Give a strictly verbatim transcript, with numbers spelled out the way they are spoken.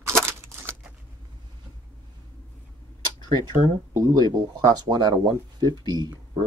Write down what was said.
Trea Turner, Blue Label, Class one out of one fifty.